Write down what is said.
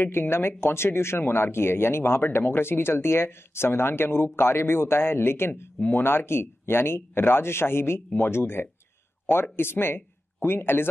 Kingdom एक constitutional monarchy है, यानी वहां पर डेमोक्रेसी भी चलती है, संविधान के अनुरूप कार्य भी होता है, लेकिन मोनार्की यानी राजशाही भी मौजूद है। और इसमें क्वीन।